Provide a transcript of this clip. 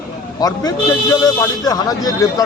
অরবিন্দ কেজরিওয়ালের বাড়িতে হানা দিয়ে গ্রেপ্তার।